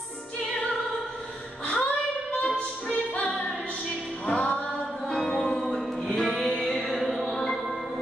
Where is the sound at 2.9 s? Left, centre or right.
Left; by 7.6 s centre.